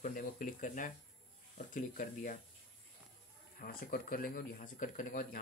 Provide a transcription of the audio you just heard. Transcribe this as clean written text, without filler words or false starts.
Name को click करना है और क्लिक कर दिया। यहाँ से कट कर लेंगे और यहाँ से कट करने के बाद यहाँ।